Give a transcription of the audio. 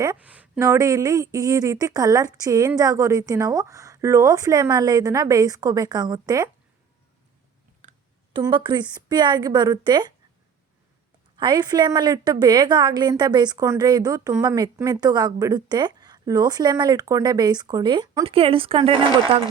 ನೋಡಿ, ಇಲ್ಲಿ ಈ ರೀತಿ ಕಲರ್ ಚೇಂಜ್ ಆಗೋ ರೀತಿ ನಾವು ಲೋ ಫ್ಲೇಮಲ್ಲೇ ಇದನ್ನು ಬೇಯಿಸ್ಕೋಬೇಕಾಗುತ್ತೆ. ತುಂಬ ಕ್ರಿಸ್ಪಿಯಾಗಿ ಬರುತ್ತೆ. ಹೈ ಫ್ಲೇಮಲ್ಲಿಟ್ಟು ಬೇಗ ಆಗಲಿ ಅಂತ ಬೇಯಿಸ್ಕೊಂಡ್ರೆ ಇದು ತುಂಬ ಮೆತ್ತ ಮೆತ್ತಗಾಗ್ಬಿಡುತ್ತೆ. ಲೋ ಫ್ಲೇಮಲ್ಲಿ ಇಟ್ಕೊಂಡೇ ಬೇಯಿಸ್ಕೊಳ್ಳಿ. ಸೌಂಡ್ ಕೇಳಿಸ್ಕೊಂಡ್ರೇ ಗೊತ್ತಾಗ್ಬಿಡುತ್ತೆ.